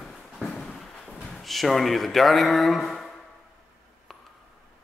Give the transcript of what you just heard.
Showing you the dining room.